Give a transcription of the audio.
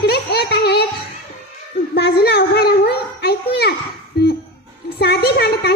इकडेच येत आहेत. बाजूला उभा राहून ऐकूयात. साधी भांडत.